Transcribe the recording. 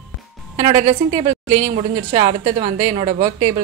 என்னோடய dressing table cleaning முடிஞ்சிருச்சு. அடுத்தது வந்து என்னோடய ஒர்க் டேபிள்.